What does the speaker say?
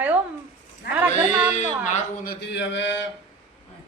હો. મારા ઘરમાં આમ નો હાલે. માગવું નથી હવે.